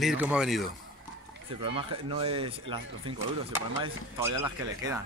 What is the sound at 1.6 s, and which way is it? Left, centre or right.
Speech, centre.